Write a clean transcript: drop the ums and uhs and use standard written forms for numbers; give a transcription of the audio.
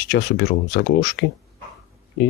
Сейчас уберу заглушки и